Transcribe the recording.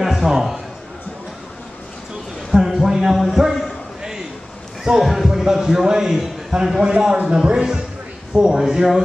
Last call. 120 now 130. Sold 120 bucks your way. $120 number is 40.